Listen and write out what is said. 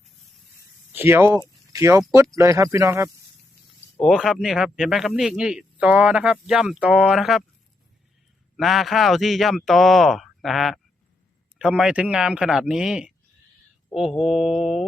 เขียวเขียวปึ๊ดเลยครับพี่น้องครับ โอ้ครับนี่ครับ เห็นไหมครับนี่ตอนะครับ ย่ำตอนะครับ นาข้าวที่ย่ำตอนะฮะ ทำไมถึงงามขนาดนี้ โอ้โห